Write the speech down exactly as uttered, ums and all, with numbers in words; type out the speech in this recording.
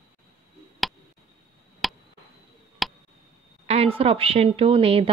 Answer option two.